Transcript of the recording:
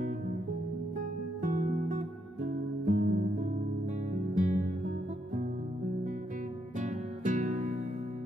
(no speech)